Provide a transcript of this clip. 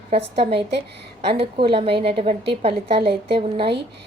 ప్రస్తుతం అయితే అనుకూలమైనటువంటి ఫలితాలు అయితే ఉన్నాయి.